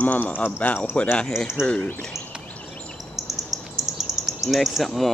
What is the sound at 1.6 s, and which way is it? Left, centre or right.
Speech, left.